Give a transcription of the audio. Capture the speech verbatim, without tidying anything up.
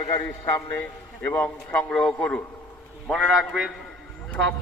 গাড়ির সামনে এবং সংগ্রহ করুন। মনে রাখবেন, সব।